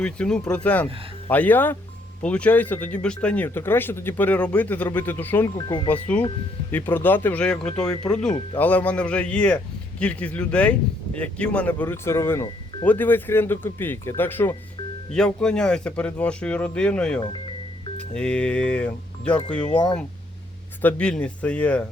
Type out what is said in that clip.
Ціну, процент. А я, виходить, тоді без штанів. То краще тоді переробити, зробити тушонку, ковбасу і продати вже як готовий продукт. Але в мене вже є кількість людей, які в мене беруть сировину. От і весь хрен до копійки. Так що я вклоняюся перед вашою родиною і дякую вам. Стабільність — це є.